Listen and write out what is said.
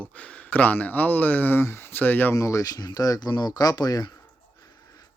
Крани, але це явно лишнє. Так як воно капає.